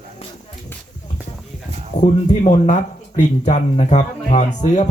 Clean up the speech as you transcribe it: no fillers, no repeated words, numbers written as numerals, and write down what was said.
คุณพิมลนัทกลิ่นจันทร์นะครับ ผ่านเซื้อ